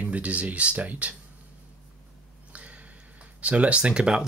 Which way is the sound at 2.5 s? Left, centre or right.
Right.